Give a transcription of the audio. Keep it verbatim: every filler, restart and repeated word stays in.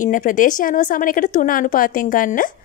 ඉන්න ප්‍රදේශය අනුව සාමාන්‍ය එකට තුන අනුපාතයෙන් ගන්න.